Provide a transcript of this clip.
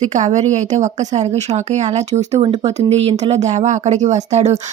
కావేరి అయితే ఒక్కసారిగా షాక్ అయ్యి అలా చూస్తూ ఉండిపోతుంది. ఇంతలో దేవా అక్కడికి వస్తాడు.